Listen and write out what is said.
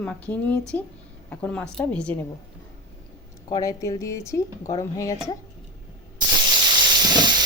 মাখিয়ে নিয়েছি। এখন মাছটা ভেজে নেব। কড়াইয়ে তেল দিয়েছি, গরম হয়ে গেছে।